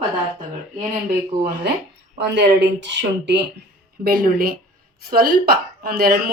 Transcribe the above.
ಪದಾರ್ಥಗಳು ಏನೇನು ಬೇಕು ಅಂದರೆ, 1-2 ಇಂಚ್ ಶುಂಠಿ, ಬೆಳ್ಳುಳ್ಳಿ, ಸ್ವಲ್ಪ 1-2.